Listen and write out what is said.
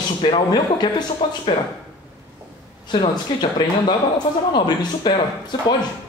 Superar o meu, qualquer pessoa pode superar. Você não anda de skate, aprende a andar, vai lá fazer a manobra e me supera. Você pode.